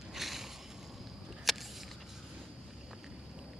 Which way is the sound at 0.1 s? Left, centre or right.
Centre.